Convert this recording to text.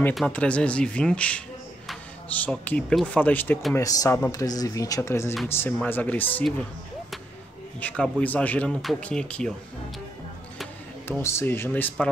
Na 320, só que pelo fato de a gente ter começado na 320 e a 320 ser mais agressiva, a gente acabou exagerando um pouquinho aqui, ó. Então, ou seja, nesse